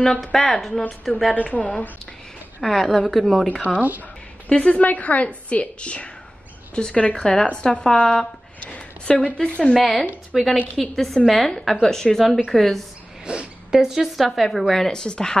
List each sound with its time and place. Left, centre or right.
0.0 s a woman's voice: centre
1.3 s a woman's voice: left
2.6 s speech: centre
3.6 s speech: right
4.5 s a woman's voice: left
8.5 s a sound: left
9.0 s a woman's voice: centre
10.3 s speech: centre
13.2 s a sound: centre
13.7 s speech: centre